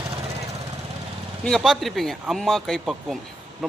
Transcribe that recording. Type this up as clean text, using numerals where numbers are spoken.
நீங்கள் பார்த்துருப்பீங்க அம்மா கைப்பக்குவம்.